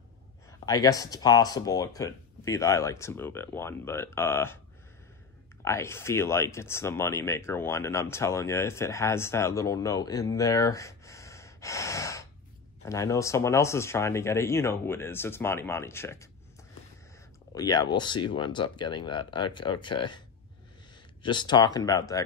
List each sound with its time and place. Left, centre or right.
0.5 s speech: centre
5.6 s speech: centre
17.6 s speech: centre
21.2 s speech: centre